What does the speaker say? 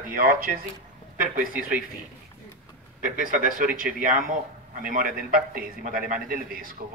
Diocesi, per questi suoi figli. Per questo adesso riceviamo, a memoria del battesimo, dalle mani del Vescovo,